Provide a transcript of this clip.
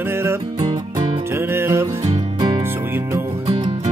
Turn it up, so you know.